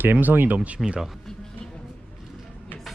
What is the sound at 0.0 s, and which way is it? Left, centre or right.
Speech, right.